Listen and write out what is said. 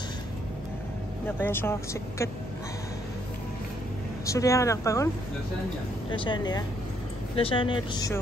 Neqiasoortikkat. Suliarilerpagut? Lasagne. Lasagne. Lasagne.